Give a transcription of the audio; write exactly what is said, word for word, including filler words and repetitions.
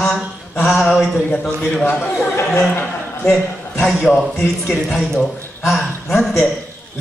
ああ、青い鳥が飛んでるわ。ね、ね、太陽、照りつける太陽。ああ、なんて。